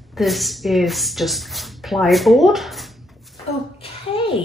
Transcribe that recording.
This is just plyboard. Okay.